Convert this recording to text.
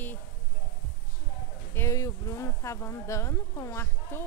Eu e o Bruno tava andando com o Arthur.